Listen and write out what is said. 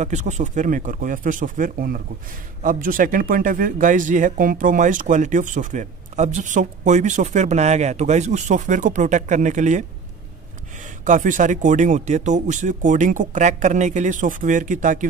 किसको, software maker को या फिर सॉफ्टवेयर ओनर को। अब जो सेकंड पॉइंट है गाइज ये है compromised quality of software. अब जब कोई भी सॉफ्टवेयर बनाया गया है तो गाइज उस सॉफ्टवेयर को प्रोटेक्ट करने के लिए काफ़ी सारी कोडिंग होती है, तो उस कोडिंग को क्रैक करने के लिए सॉफ्टवेयर की, ताकि